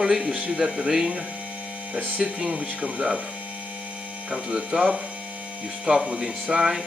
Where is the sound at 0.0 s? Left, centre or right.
Centre.